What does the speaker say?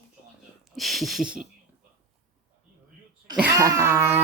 히히히.